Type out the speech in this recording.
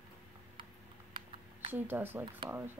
She does like flowers.